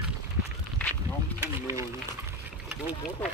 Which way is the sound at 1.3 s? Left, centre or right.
Centre.